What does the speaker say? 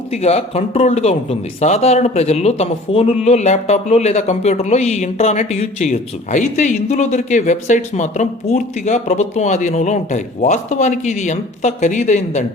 పూర్తిగా కంట్రోల్డ్ గా ఉంటుంది. సాధారణ ప్రజలు తమ ఫోనుల్లో, ల్యాప్టాప్ లో లేదా కంప్యూటర్లో ఈ ఇంట్రానెట్ యూజ్ చేయొచ్చు. అయితే ఇందులో దొరికే వెబ్సైట్స్ మాత్రం పూర్తిగా ప్రభుత్వం ఆధీనంలో ఉంటాయి. వాస్తవానికి ఇది ఎంత ఖరీదైందంటే